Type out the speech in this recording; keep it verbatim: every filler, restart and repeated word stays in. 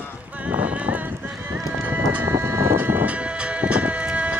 Mujeres de